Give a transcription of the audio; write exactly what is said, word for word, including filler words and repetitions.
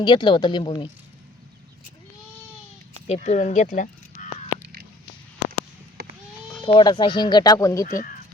घेतलं होतं लिंबू मी, ते पिळून घेतलं. थोडासा हिंग टाकून घेते.